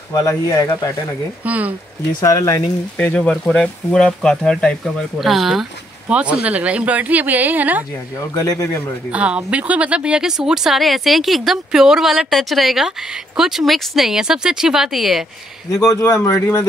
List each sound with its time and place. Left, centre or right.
0.1 s speech: left
1.4 s a woman's voice: right
2.2 s speech: left
3.0 s speech: left
5.2 s speech: centre
6.0 s a woman's voice: centre
8.2 s speech: left
9.1 s speech: centre
15.9 s speech: left